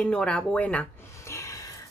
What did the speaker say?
Enhorabuena.